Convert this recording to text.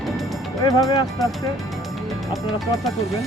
তো এভাবে আস্তে আস্তে আপনারা চর্চা করবেন।